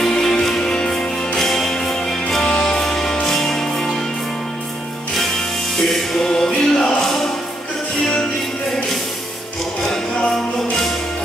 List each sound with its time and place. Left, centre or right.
0.0 s music: centre
5.8 s music: centre